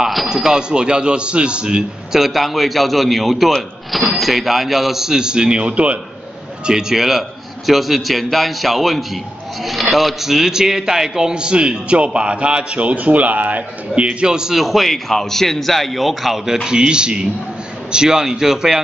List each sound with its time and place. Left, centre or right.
0.0 s music: centre
0.3 s a man's voice: centre
6.6 s a man's voice: centre
16.6 s a man's voice: centre